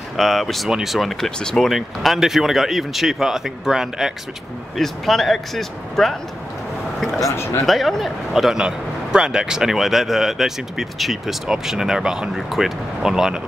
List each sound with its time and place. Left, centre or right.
0.2 s speech: centre
7.0 s a sound: centre
7.2 s speech: left
7.6 s speech: centre